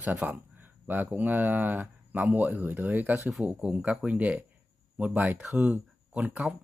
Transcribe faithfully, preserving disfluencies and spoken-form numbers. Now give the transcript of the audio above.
Sản phẩm và cũng uh, mạo muội gửi tới các sư phụ cùng các huynh đệ một bài thơ Con Cóc.